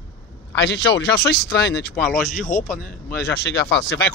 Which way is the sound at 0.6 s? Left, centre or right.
Left.